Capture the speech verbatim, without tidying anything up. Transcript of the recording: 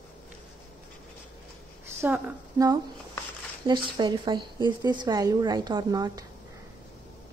So now let's verify, is this value right or not.